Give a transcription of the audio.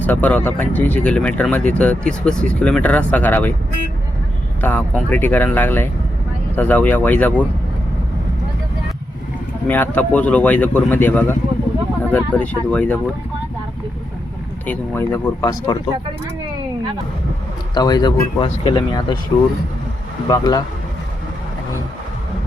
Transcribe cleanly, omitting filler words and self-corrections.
सफर होता 85 किलोमीटरमध्ये, तर 30-35 किलोमीटर रस्ता खराब आहे. आता कॉन्क्रिटीकरण लागलं आहे. तर जाऊया वैजापूर. मी आत्ता पोचलो वैजापूरमध्ये. बघा, नगर परिषद वैजापूर. इथून वैजापूर पास करतो. आता वैजापूर पास केलं मी. आता शिऊर बागला आणि.